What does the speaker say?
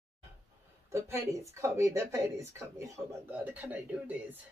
The pain is coming, the pain is coming. Oh my God, can I do this?